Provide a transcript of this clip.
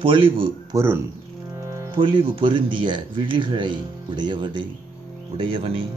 பொலிவு பொருள். பொலிவு பொருந்திய விழிகளை உடையவனே. உடையவனே.